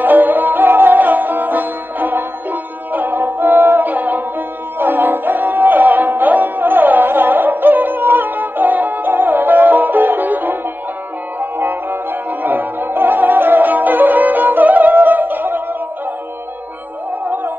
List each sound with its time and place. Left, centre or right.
0.0 s music: right
17.2 s music: right